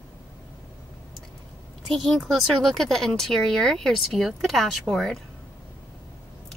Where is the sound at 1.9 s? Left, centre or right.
Centre.